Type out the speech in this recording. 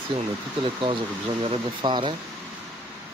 Tutte le cose che bisognerebbe fare.